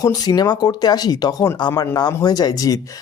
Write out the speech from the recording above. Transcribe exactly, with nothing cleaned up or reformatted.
যখন সিনেমা করতে আসি তখন আমার নাম হয়ে যায় জিৎ।